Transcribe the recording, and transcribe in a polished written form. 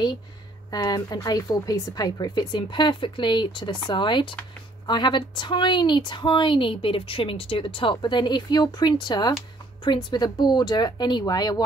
An A4 piece of paper. It fits in perfectly to the side. I have a tiny, tiny bit of trimming to do at the top, but then if your printer prints with a border anyway, a